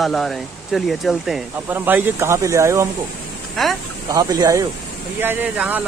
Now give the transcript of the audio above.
ला रहे हैं। चलिए चलते हैं। अब परम भाई जी कहाँ पे ले आए हो हमको? हैं? कहाँ पे ले आए हो? भैया ये जहाँ।